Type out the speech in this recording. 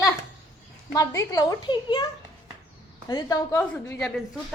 મારો દીકરો ઉઠી ગયો. હજી તો હું કહું છું બીજા બેન સુતા.